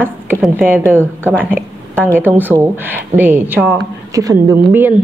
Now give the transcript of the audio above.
Cái phần feather các bạn hãy tăng cái thông số để cho cái phần đường biên.